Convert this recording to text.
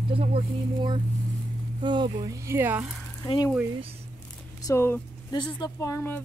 Doesn't work anymore. Oh boy, yeah. Anyways, so this is the farm of